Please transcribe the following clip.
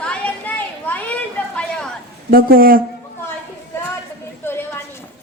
Fire નહીં, wild fire. બકો. બકો, sir, તકલીફ તો રહેવાની.